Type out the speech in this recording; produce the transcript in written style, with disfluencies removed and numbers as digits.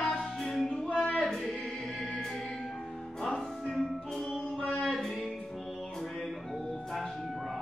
Fashioned wedding, a simple wedding for an old-fashioned bride.